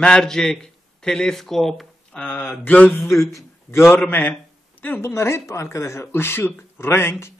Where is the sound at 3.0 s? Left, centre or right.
Left.